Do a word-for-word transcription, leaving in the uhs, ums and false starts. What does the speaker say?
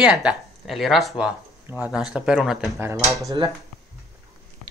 Pientä, eli rasvaa. Laitetaan sitä perunoiden päälle lautaselle.